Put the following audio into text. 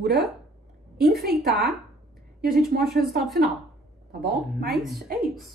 Enfeitar e a gente mostra o resultado final, tá bom? Mas é isso.